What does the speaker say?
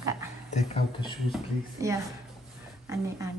Take out the shoes, please. Yeah. อันนี้